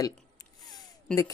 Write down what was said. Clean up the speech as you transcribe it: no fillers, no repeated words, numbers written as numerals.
இந்த.